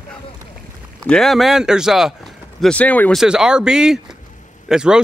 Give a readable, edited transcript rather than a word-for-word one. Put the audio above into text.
Yeah, man. There's the sandwich. When it says RB, that's roast.